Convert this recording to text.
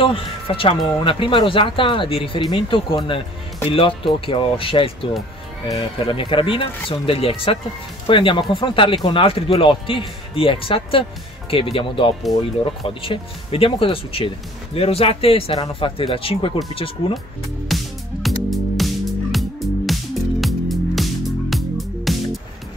Facciamo una prima rosata di riferimento con il lotto che ho scelto per la mia carabina, sono degli Exat. Poi andiamo a confrontarli con altri due lotti di Exat che vediamo dopo il loro codice. Vediamo cosa succede. Le rosate saranno fatte da 5 colpi ciascuno.